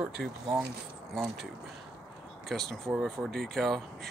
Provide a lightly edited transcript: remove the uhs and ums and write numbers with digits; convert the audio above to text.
Short tube, long tube. Custom 4x4 decal.